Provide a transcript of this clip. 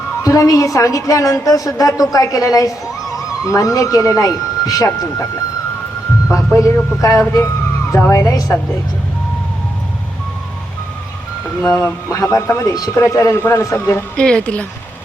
तुला मी हे सांगितल्यानंतर सुद्धा तू काय केलं नाहीस, मान्य केलं नाही, शाप देऊन टाकला. पहिले लोक काय होते, जावायलाही शाप द्यायचे. महाभारतामध्ये शुक्राचार्याने कोणाला शाप दिला? तिला.